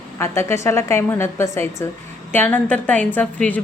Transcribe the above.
आता कशाला काय म्हणत बसायचं. त्यानंतर ताईंचा फ्रीज.